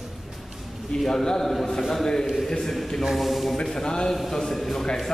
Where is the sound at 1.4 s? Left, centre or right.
Centre.